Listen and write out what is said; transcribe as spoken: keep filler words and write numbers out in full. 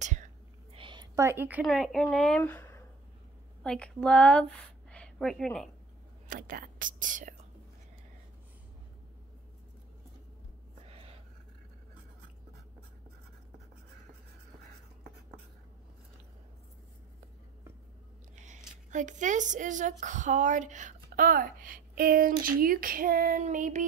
But you can write your name, like love, write your name, like that too. Like this is a card art, and you can maybe